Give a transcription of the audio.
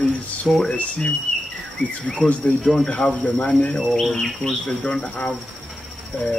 They saw as if it's because they don't have the money or because they don't have.